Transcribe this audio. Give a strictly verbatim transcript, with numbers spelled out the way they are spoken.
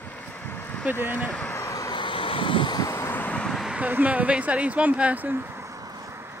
We're doing it. That motivates at least one person.